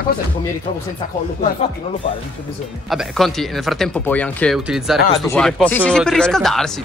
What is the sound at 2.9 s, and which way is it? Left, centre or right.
Speech, centre.